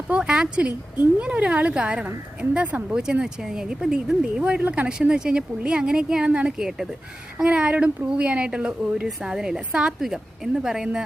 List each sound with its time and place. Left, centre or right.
0.2 s speech: centre